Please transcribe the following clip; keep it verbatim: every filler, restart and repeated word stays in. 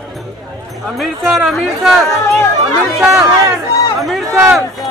Aamir sir, Aamir sir, Aamir sir, Aamir sir.